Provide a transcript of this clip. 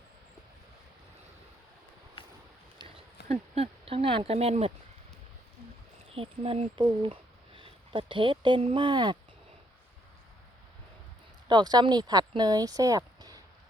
ทั้งนานก็แม่นหมด เห็ดมันปู ประเทศเดนมาร์ก ดอกซ้ำนี่ผัดเนยแซ่บ